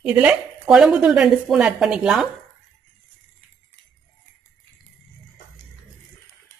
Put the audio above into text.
இதுல குழம்பு தூள் 2 ஸ்பூன் ஆட் பண்ணிக்கலாம்.